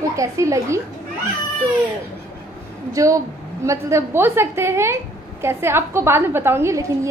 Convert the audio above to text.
कैसी लगी, तो जो मतलब बोल सकते हैं कैसे आपको बाद में बताऊंगी, लेकिन ये।